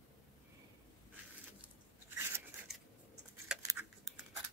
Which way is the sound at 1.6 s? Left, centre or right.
Centre.